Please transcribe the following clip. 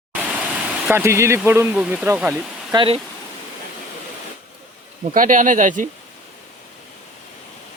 काठी गेली पडून भाऊ मित्राव खाली. काय रे, मग काठी आणाय जायची.